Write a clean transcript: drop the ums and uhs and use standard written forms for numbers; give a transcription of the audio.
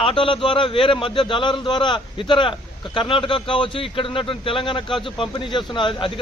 ఆటోల ద్వారా వేరే మధ్య దళారుల ద్వారా ఇతర కర్ణాటక కావచ్చు, ఇక్కడ ఉన్నటువంటి తెలంగాణ కావచ్చు పంపిణీ చేస్తున్న అధిక.